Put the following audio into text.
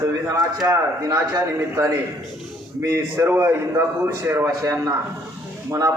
संविधानाच्या दिनाच्या निमित्ताने मी सर्व इंदापूर शहरवासियांना मना.